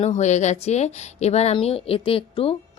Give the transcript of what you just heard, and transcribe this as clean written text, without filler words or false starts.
হয়ে গেছে। এবার আমি এতে একটু